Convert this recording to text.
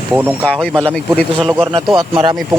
Punong kahoy, malamig po dito sa lugar na to at marami pong